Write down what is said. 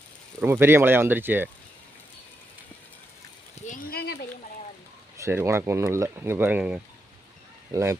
ரொம்ப பெரிய மழையாக வந்துருச்சு. எங்கங்க பெரிய மழையா வருது? சரி, உனக்கு ஒன்றும் இல்லை. இங்கே பாருங்கங்க, எல்லாம்.